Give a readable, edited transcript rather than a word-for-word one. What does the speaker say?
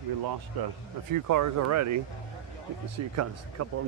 We lost a few cars already. You can see a couple of them.